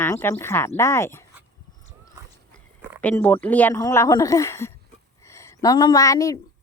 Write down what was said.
างกันขาดได้ เป็นบทเรียนของเรานะคะ น้องน้ำว้านี่